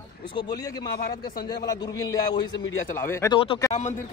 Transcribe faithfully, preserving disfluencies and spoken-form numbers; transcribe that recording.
उसको बोलिए कि महाभारत के संजय वाला दूरबीन ले आए, वही से मीडिया चलावे। तो वो तो क्या मंदिर।